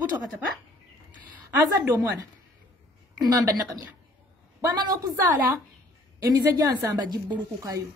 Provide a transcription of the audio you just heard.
Katapa azadde omwana, ngamba Nakamya bw'amala okuzaala, emize gya Nsamba gibbulukukayo.